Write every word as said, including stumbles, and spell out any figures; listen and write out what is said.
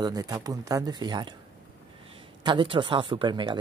Donde está apuntando y fijaros. Está destrozado, súper mega.